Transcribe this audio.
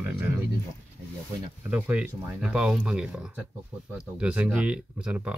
ꯍꯥꯏꯗꯤ ꯑꯩꯈꯣꯏꯅ ꯑꯗꯣ ꯑꯩꯈꯣꯏ ꯁꯨꯃꯥꯏꯅ ꯂꯨꯄꯥ 3 ꯐꯪꯉꯦꯀꯣ꯫ ꯆꯠꯄ ꯈꯣꯠꯄ ꯇꯧꯕꯁꯤꯗ ꯖꯣꯟꯁꯟꯒꯤ ꯃꯆꯥꯅꯨꯄꯥ꯫